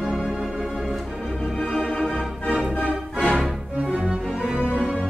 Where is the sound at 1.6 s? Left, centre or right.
Centre.